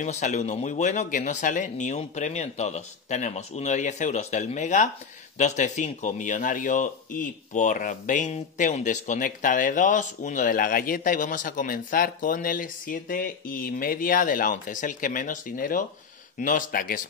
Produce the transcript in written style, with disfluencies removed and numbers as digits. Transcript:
Mismo sale uno muy bueno que no sale ni un premio en todos. Tenemos uno de 10 euros del Mega, 2 de 5 millonario y por 20, un desconecta de 2, uno de la galleta y vamos a comenzar con el 7 y media de la 11. Es el que menos dinero nos da, que es